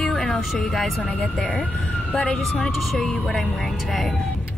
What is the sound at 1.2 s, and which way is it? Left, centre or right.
Speech, left.